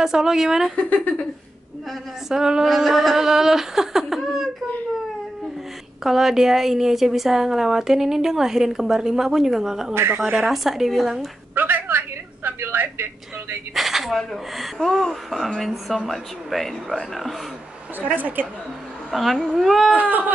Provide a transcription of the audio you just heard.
Solo gimana? Solo. Kalau dia ini aja bisa ngelewatin, ini dia ngelahirin kembar 5 pun juga nggak bakal ada rasa, dia bilang. Lo kayak ngelahirin sambil live deh kalau kayak gitu. Waduh. I'm in so much pain right now. Sekarang sakit. Tangan gua.